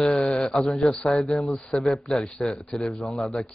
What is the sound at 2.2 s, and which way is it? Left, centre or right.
Speech, centre.